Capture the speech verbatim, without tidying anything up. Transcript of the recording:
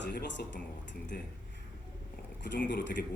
해봤었던 것 같은데 어, 그 정도로 되게.